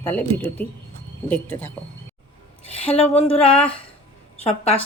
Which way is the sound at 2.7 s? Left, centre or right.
Left.